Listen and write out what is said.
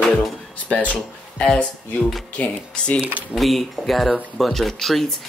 Little special. As you can see, we got a bunch of treats.